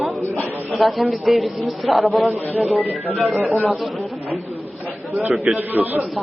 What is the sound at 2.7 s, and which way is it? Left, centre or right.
Speech, left.